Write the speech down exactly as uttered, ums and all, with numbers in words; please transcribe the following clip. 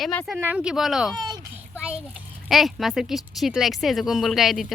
এই মাছের নাম কি বলো? এই মাছের কি শীত লাগছে যে কম্বল গায়ে দিতে।